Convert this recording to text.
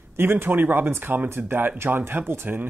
Even Tony Robbins commented that John Templeton,